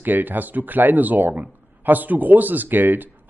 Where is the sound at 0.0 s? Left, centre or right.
Right.